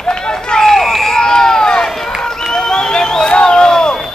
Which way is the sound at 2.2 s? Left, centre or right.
Centre.